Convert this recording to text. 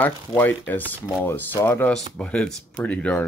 Not quite as small as sawdust, but it's pretty darn